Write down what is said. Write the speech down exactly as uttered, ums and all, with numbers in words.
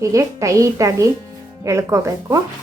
ಹೀಗೆ ಟೈಟಾಗಿ ಎಳ್ಕೋಬೇಕು.